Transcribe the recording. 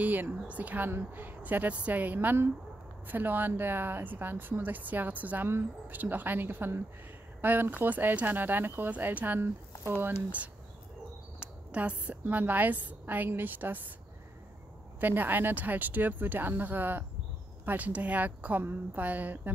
Gehen. Sie hat letztes Jahr ihren Mann verloren, sie waren 65 Jahre zusammen, bestimmt auch einige von euren Großeltern oder deine Großeltern. Und dass man weiß eigentlich, dass wenn der eine Teil stirbt, wird der andere bald hinterherkommen, weil wenn